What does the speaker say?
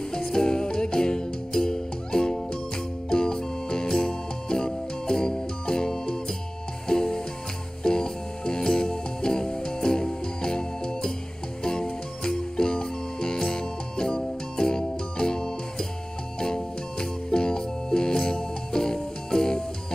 Spout again.